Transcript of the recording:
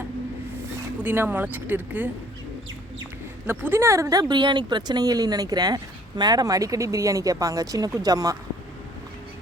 புதினா முளைச்சிக்கிட்டு இருக்குது. இந்த புதினா இருந்துட்டால் பிரியாணிக்கு பிரச்சனையே இல்லைன்னு நினைக்கிறேன். மேடம் அடிக்கடி பிரியாணி கேட்பாங்க, சின்ன குஞ்சம்மா.